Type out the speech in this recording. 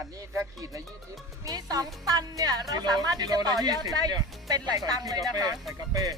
นี้ถ้าขีดละ20 มี2 ตันเนี่ยเราสามารถที่จะต่อยอดได้เป็นหลายตังค์เลยนะคะ ใส่กระเป้